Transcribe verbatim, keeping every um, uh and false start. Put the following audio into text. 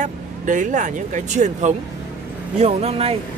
Đấy là những cái truyền thống nhiều năm nay.